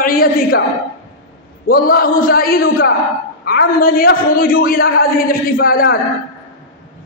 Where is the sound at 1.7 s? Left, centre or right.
Left.